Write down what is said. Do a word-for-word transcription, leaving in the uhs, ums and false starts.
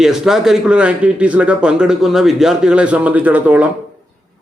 Extra curricular ആക്ടിവിറ്റീസിലൊക്കെ പങ്കെടുക്കുന്ന വിദ്യാർത്ഥികളെ സംബന്ധിച്ചിടത്തോളം.